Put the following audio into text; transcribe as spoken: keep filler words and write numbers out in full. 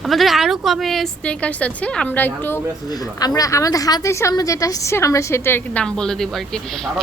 আমাদের আরো কমে স্নিকার্স আছে, আমরা একটু কমে আছে যেগুলো। আমরা আমাদের হাতের সামনে যেটা আসছে আমরা সেটা আর কি দাম বলে দিব আর কি।